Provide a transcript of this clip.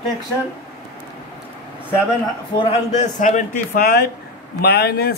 Subtraction 475 minus.